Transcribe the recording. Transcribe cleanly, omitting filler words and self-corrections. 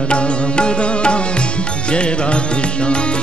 Ram Ram Jai Radhe Shyam.